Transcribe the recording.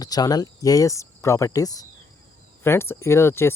Channel AS properties. Friends, ఈరోజు వచ్చేసి